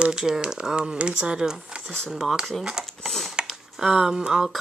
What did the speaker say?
Inside of this unboxing. I'll